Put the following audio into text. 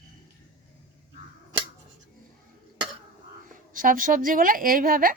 সব সবজিগুলো এইভাবে।